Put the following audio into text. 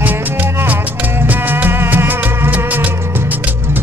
Como una fuma.